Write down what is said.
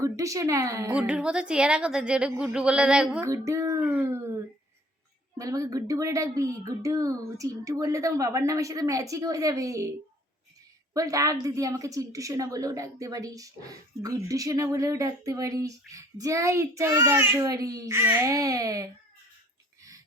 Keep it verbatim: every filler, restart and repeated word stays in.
গুড্ডু সোনা। গুড্ডুর মতো চেহারা কোথায় যে ওটা গুড্ডু বলে রাখবো? গুড্ডু বলে আমাকে গুড্ডু বলে ডাকবি। গুড্ডু চিন্টু বললে তো আমার বাবার নামের সাথে ম্যাচিং হয়ে যাবে। বল ডাক দিদি আমাকে চিন্টু সোনা বলেও ডাকতে পারিস, গুড্ডু সোনা বলেও ডাকতে পারিস, যা ইচ্ছা হবে ডাকতে পারিস। হ্যাঁ।